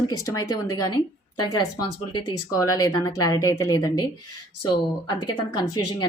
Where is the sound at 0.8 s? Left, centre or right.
Left.